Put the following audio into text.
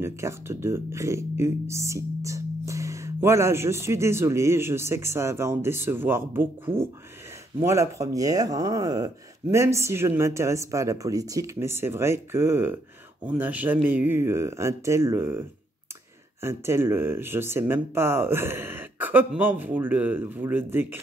Carte de réussite. Voilà, je suis désolée, je sais que ça va en décevoir beaucoup. Moi, la première, hein, même si je ne m'intéresse pas à la politique, mais c'est vrai que on n'a jamais eu un tel, je sais même pas comment vous le décrire.